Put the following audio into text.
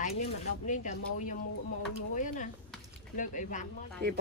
នេះមកដប់នេះតែម៉ួយខ្ញុំមួយមួយណាលើកអីវ៉ាន់មក។